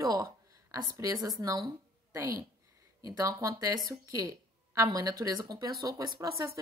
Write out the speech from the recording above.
As presas não têm. Então, acontece o quê? A mãe natureza compensou com esse processo.